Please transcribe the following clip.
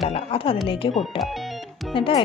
അത് അതിലേക്ക് കൊട്ടുക. എന്നിട്ട്